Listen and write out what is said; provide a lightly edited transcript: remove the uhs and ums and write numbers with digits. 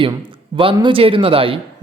വന്നുചേരുന്നതായി.